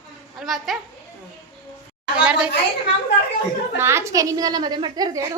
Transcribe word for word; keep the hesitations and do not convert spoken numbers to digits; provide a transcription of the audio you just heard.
ಅಲ್ವಾ ಅತ್ತೆ? ಎಲ್ಲಾರ್ದು ನಾಚಿಕೆ ನಿನ್ಗೆಲ್ಲ ಮದುವೆ ಮಾಡ್ತಾ ಇರೋದು ಹೇಳು.